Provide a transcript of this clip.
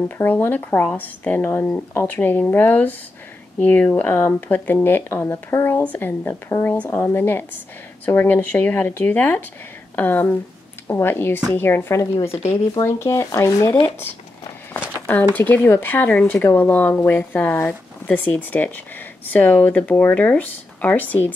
Purl one across, then on alternating rows you put the knit on the purls and the purls on the knits. So we're going to show you how to do that. What you see here in front of you is a baby blanket. I knit it to give you a pattern to go along with the seed stitch. So the borders are seed